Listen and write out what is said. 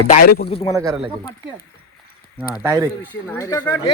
Direct फक्त तुम्हाला करायला लागेल. हा, डायरेक्ट.